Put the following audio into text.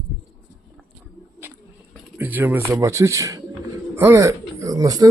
Idziemy zobaczyć. Ale następny.